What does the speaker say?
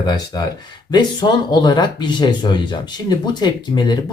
Arkadaşlar. Ve son olarak bir şey söyleyeceğim. Şimdi bu tepkimeleri bu